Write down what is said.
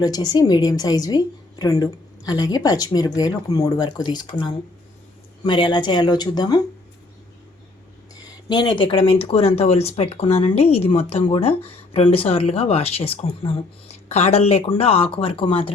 వచ్చేసి మీడియం సైజువి 2, అలాగే పచ్చిమిరపకాయలు ఒక 3 వరకు తీసుకున్నాను. మరి ఎలా చేయాలో చూద్దామా? నేనైతే ఇక్కడ మెంతికూర అంతా ఒలిసి పెట్టుకున్నానండి. ఇది మొత్తం కూడా 2 సార్లుగా వాష్ చేసుకుంటున్నాను. కాడలు లేకుండా ఆకు వరకు మాత్రమే.